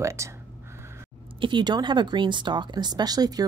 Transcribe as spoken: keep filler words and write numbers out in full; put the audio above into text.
It. If you don't have a green stalk, and especially if you're